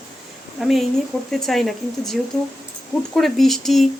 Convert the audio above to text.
আমি এই নিয়ে করতে চাই না, কিন্তু যেহেতু হুট করে বৃষ্টি।